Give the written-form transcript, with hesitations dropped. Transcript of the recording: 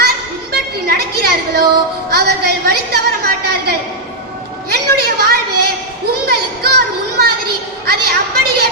பின்பற்றி நடக்கிறார்களோ அவர்கள் வழி தவற மாட்டார்கள். என்னுடைய வாழ்வு உங்களுக்கு ஒரு முன்மாதிரி. அதை அப்படியே.